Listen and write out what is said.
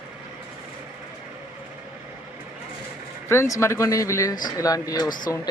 Friends, మరికొన్ని villages ఇలాంటివి వస్తూ ఉంటాయి.